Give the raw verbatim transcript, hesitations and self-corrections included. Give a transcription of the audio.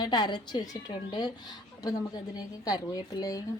ആയിട്ട് അരച്ച് വെച്ചിട്ടുണ്ട്. അപ്പോൾ നമുക്കതിലേക്ക് കറിവേപ്പിലയും.